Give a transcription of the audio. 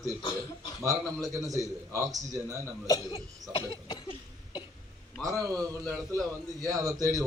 மரம் நம்மளுக்கு என்ன செய்யுது? ஆக்சிஜனை நம்மளுக்கு சப்ளை பண்ணுது. மரம் உள்ள இடத்துல வந்து ஏன் அதை தேடி?